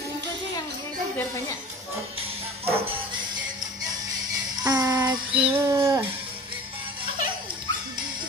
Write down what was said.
Itu aja yang itu biar banyak. Aku.